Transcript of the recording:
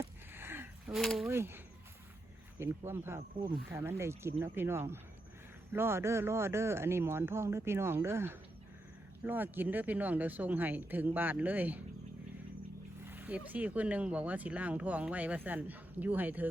โอ้ย เป็นความภาคภูมิถ้ามันได้กินเนาะพี่น้อง ล่อเด้อล่อเด้ออันนี้หมอนทองเด้อพี่น้องเด้อ ล่อกินเด้อพี่น้องเดี๋ยวส่งให้ถึงบ้านเลย FC คนหนึ่งบอกว่าสิล้างท้องไว้ว่าสั่นอยู่ให้ถึง